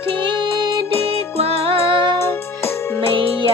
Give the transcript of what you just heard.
ที่ดีกว่า ไม่อย